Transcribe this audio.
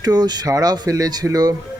সাড়া ফেলেছিল।